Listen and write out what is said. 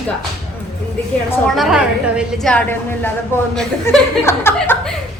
എന്തൊക്കെയാണ്? ഓണറാണ് കേട്ടോ, വലിയ ജാടയൊന്നും ഇല്ലാതെ പോകുന്നത്.